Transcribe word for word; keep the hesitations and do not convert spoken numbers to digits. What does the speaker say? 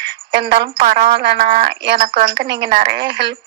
இருந்தாலும் பரவாயில்லண்ணா, எனக்கு வந்து நீங்கள் நிறைய ஹெல்ப்.